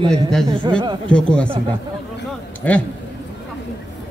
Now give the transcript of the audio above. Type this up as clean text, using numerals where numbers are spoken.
기다려주시면 좋을 것 같습니다. 예.